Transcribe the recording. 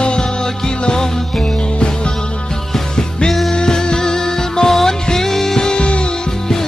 Kilom po mil mon hin.